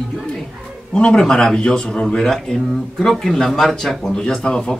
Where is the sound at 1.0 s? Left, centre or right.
Centre.